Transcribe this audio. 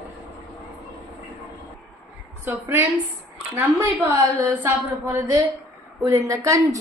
So friends, நம்ம இப்போ சாப்பிட போகிறது ஒரு இந்த கஞ்சி.